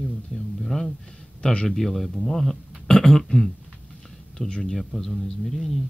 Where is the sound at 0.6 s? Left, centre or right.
Centre.